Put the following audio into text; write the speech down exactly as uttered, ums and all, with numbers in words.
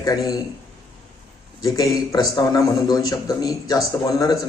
ठिकाणी जे काही प्रस्तावना म्हणून दोन शब्द, मी जास्त बोलणारच.